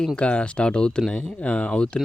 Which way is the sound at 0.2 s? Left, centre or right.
Left.